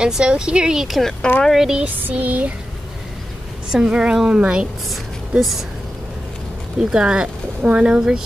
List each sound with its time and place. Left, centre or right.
0.0 s speech: centre
2.0 s a sound: right
3.7 s speech: centre
5.4 s speech: centre
6.8 s speech: centre